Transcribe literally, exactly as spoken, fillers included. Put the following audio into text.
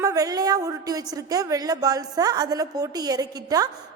நம்ம வெள்ளையாக உருட்டி வச்சிருக்க வெள்ளை பால்ஸை அதில் போட்டு இறக்கிட்டா.